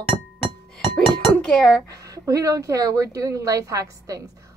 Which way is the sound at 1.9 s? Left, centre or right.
Right.